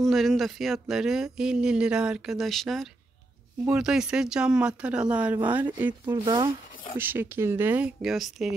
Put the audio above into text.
Bunların da fiyatları 50 lira arkadaşlar. Burada ise cam mataralar var. Evet, burada bu şekilde göstereyim.